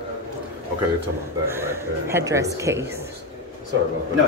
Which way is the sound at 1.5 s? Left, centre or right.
Centre.